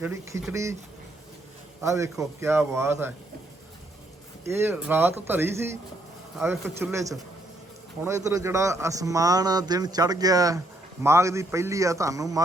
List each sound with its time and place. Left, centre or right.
0.0 s a man's voice: centre
1.8 s a man's voice: centre
4.4 s a man's voice: centre